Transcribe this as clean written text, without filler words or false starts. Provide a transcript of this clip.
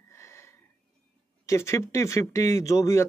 कि 50-50 जो भी।